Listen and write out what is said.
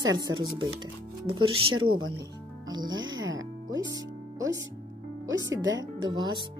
Серце розбите, бо ви розчарований. Але ось, ось, ось іде до вас.